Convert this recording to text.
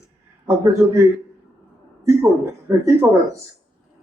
আপনি যদি কি করবেন, আপনার কি করার আছে?